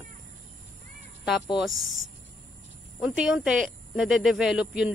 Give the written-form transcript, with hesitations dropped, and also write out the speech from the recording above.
Tapos, unti-unti, nade-develop yung